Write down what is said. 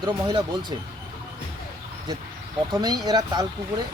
মহিলা বলছে যে প্রথমেই এরা তালপুকুরে।